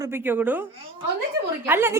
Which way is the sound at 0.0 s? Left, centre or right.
Centre.